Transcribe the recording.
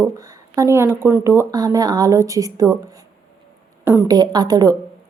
అని అనుకుంటూ ఆమె ఆలోచిస్తూ ఉంటే అతడు.